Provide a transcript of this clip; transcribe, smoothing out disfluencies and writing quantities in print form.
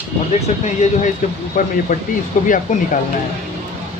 और देख सकते हैं ये जो है इसके ऊपर में ये पट्टी, इसको भी आपको निकालना है।